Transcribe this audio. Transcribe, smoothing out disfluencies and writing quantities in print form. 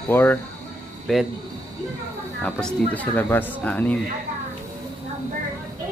4 bed. Tapos dito sa labas, 6.